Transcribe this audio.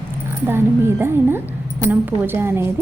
దాని మీద అయినా మనం పూజ అనేది.